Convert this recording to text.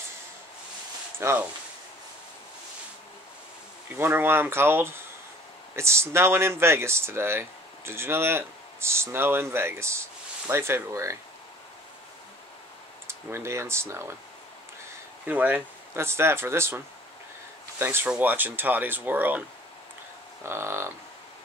Oh. You wondering why I'm cold? It's snowing in Vegas today. Did you know that? Snow in Vegas. Late February. Windy and snowing. Anyway, that's that for this one. Thanks for watching Toddy's World.